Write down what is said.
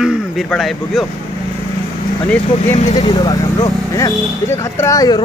वीरपाडा आइपुग्यो। अनि यसको गेमले चाहिँ ढिलो भएको हाम्रो होइन। यो चाहिँ खतरा यो।